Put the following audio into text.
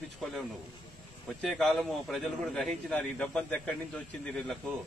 తప్పించుకోలేవు నువ్వు. వచ్చే కాలము ప్రజలు కూడా గ్రహించినారు, ఈ డబ్బంతా ఎక్కడి నుంచి వచ్చింది వీళ్లకు.